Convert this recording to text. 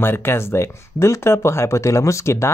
مرکز دی. دلته په هایپوتالاموس کې دا.